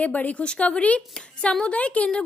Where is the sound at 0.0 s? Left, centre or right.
Left.